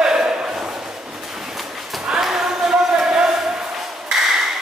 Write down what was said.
Eine Runde.